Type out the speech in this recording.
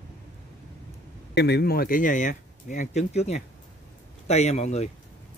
Cái mình mời cả nhà nha, mình ăn trứng trước nha. Tay nha mọi người.